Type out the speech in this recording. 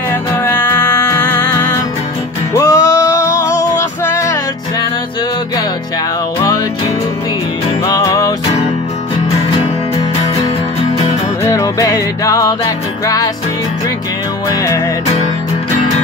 Around. Whoa, I said Santa's a girl child, what you be most? A little baby doll that can cry, sleep, drinking wet.